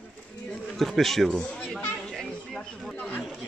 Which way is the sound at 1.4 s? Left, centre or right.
Left.